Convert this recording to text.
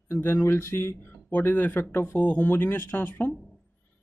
And then we'll see what is the effect of a homogeneous transform.